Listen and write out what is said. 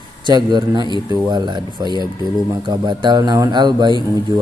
cagerna itu walad. Fayabtulu maka batal naon al bai'u.